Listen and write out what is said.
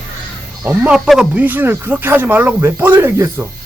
엄마 아빠가 문신을 그렇게 하지 말라고 몇 번을 얘기했어.